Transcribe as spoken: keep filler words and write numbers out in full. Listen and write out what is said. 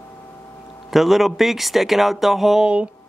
The little beak sticking out the hole.